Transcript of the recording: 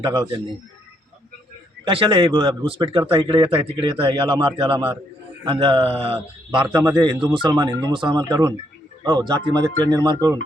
टाकावं त्यांनी. कशाला हे घुसपेट करता, इकडे येत आहे, तिकडे येत आहे, याला मार, त्याला मार. आणि भारतामध्ये हिंदू मुसलमान, हिंदू मुसलमान करून, हो, जातीमध्ये तेढ निर्माण करून.